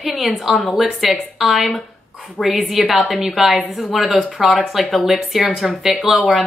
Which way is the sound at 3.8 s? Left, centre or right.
Centre.